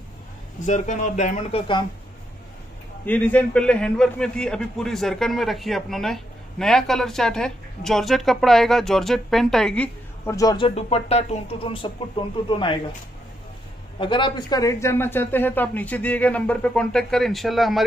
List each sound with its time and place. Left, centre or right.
0.7 s speech: left
3.1 s a man's voice: centre
13.9 s speech: left; by 17.8 s centre